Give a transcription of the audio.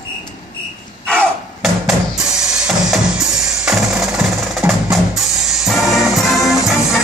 (no speech)